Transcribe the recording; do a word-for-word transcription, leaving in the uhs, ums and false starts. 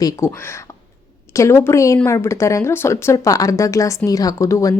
ಕೆಲವೊಬ್ಬರು ಏನು ಮಾಡಿಬಿಡ್ತಾರೆ ಅಂದರೆ ಸ್ವಲ್ಪ ಸ್ವಲ್ಪ ಅರ್ಧ ಗ್ಲಾಸ್ ನೀರು ಹಾಕೋದು, ಒಂದು.